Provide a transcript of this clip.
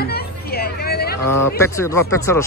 Pecaju dva pecara.